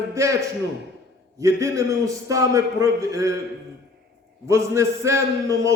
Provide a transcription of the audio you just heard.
Сердечну, єдиними устами вознесенну.